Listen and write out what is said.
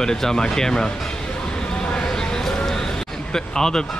Footage on my camera. All the